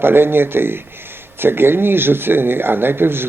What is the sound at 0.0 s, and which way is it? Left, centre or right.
Speech, right.